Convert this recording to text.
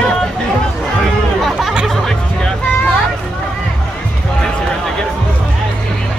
Get some pictures, you guys.